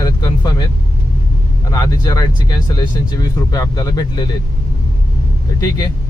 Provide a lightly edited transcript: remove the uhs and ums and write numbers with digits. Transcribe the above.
आहेत, कन्फर्म आहेत आणि आधीच्या राईडचे कॅन्सलेशनचे 20 रुपये आपल्याला भेटलेले आहेत. तर ठीक आहे.